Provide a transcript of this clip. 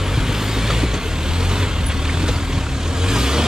(no speech)